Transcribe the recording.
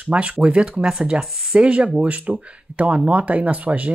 Mas o evento começa dia 6 de agosto, então anota aí na sua agenda.